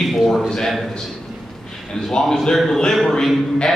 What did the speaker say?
For is advocacy. And as long as they're delivering